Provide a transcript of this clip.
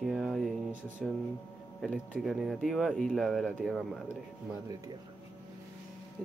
De ionización eléctrica negativa y la de la tierra madre, madre tierra.